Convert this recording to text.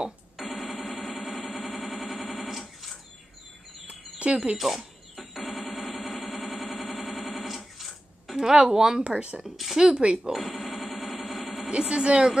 Two people. I have one person. Two people. This is a